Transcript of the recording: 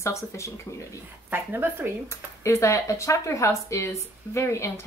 Self-sufficient community. Fact number 3 is that a chapter house is very anti.